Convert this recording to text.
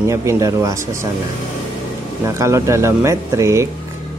Pindah ruas ke sana. Nah, kalau dalam metrik